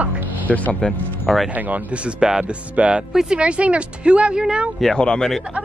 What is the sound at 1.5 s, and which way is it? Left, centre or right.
Speech, right.